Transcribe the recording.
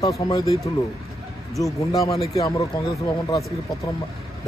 ସମୟ ଦେଇଥିଲୁ, ଯେଉଁ ଗୁଣ୍ଡାମାନେ କି ଆମର କଂଗ୍ରେସ ଭବନରେ ଆସିକି ପଥର।